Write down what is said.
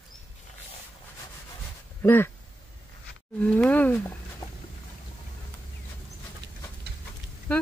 นะ